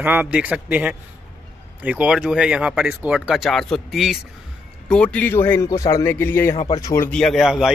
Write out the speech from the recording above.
यहाँ आप देख सकते हैं एक और जो है यहाँ पर स्कॉट का 430 टोटली जो है इनको सड़ने के लिए यहाँ पर छोड़ दिया गया।